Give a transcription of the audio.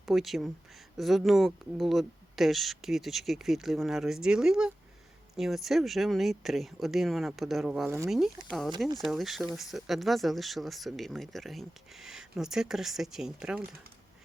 Потім з одного було теж квіточки квітли, вона розділила. І оце вже в неї три. Один вона подарувала мені, а два залишила собі, мої дорогенькі. Ну, це красотень, правда?